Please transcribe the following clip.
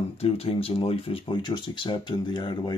Do things in life is by just accepting they are the way.